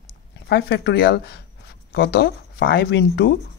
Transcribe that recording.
5 factorial কত? 5 into